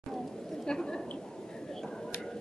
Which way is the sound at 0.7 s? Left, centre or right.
Centre.